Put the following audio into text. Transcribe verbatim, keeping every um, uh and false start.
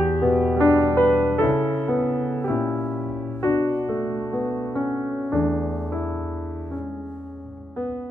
(no speech)